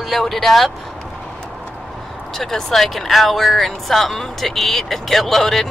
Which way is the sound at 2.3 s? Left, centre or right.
Centre.